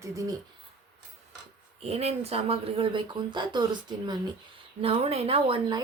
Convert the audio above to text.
ಇದ್ದೀನಿ. ಏನೇನು ಸಾಮಗ್ರಿಗಳು ಬೇಕು ಅಂತ ತೋರಿಸ್ತೀನಿ ಬನ್ನಿ. ನವಣೆನ ಒನ್ ನೈಟ್.